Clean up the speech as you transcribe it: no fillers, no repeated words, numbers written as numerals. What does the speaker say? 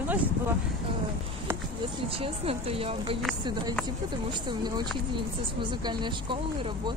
Была. Если честно, то я боюсь сюда идти, потому что у меня учительница с музыкальной школы работает.